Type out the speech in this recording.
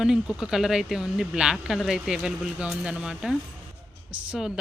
ఇంకొక కలర్ అయితే ఉంది, బ్లాక్ కలర్ అయితే అవైలబుల్గా ఉందన్నమాట. సో.